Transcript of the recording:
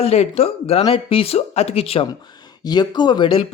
డేట్తో granite పీసు అతికిచ్చాము. ఎక్కువ వెడల్పు.